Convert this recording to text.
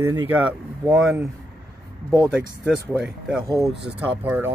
Then you got one bolt that's this way that holds the top part